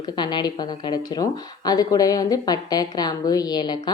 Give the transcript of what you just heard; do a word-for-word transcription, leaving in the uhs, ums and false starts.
கண்ணாடி பதம் கிடச்சிரும். அது கூடவே வந்து பட்டை, கிராம்பு, ஏலக்காய்.